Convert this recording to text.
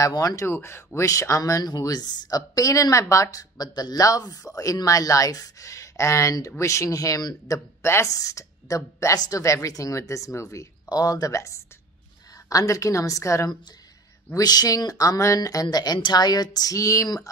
I want to wish Aman, who is a pain in my butt, but the love in my life, and wishing him the best, the best of everything with this movie. All the best. Andarki namaskaram. Wishing Aman and the entire team.